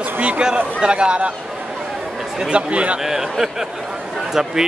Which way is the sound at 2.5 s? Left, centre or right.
Right.